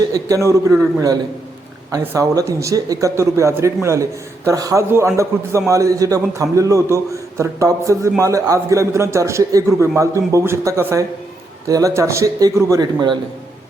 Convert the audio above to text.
91 रुपये रेट मिळाले आणि साहोला 371 रुपये आज रेट मिळाले. तर हा जो अंडाकृतीचा माल आहे, याच्यात आपण थांबलेलो होतो. तर टॉपचा जे माल आहे, आज गेला मित्रांनो 401 रुपये. माल तुम्ही बघू शकता कसा आहे. तर याला 401 रुपये रेट मिळाले.